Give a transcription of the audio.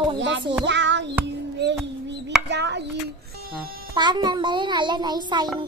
உண்டை சேரும். பாருங்க நண்பர்களே, நல்லா நைஸ் ஆகி.